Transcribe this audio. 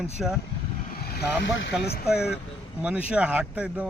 ಮನುಷ್ಯ ಡಾಂಬರ್ ಕಲಿಸ್ತಾ ಮನುಷ್ಯ ಹಾಕ್ತಾ ಇದ್ದ.